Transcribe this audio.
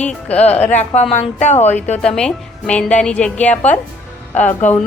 રાખવા માંગતા હોય તો તમે મેંદાની જગ્યા પર ઘઉંનો.